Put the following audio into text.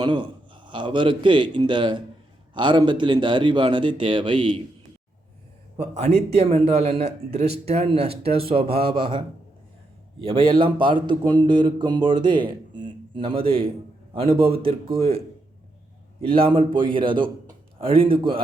அவருக்கு இந்த ஆரம்பத்தில் இந்த அறிவானது தேவை. அனித்தியம் என்றால் என்ன? திருஷ்ட நஷ்ட ஸ்வபாவக. எவையெல்லாம் பார்த்து கொண்டு இருக்கும் பொழுது நமது அனுபவத்திற்கு இல்லாமல் போகிறதோ, அழிந்து.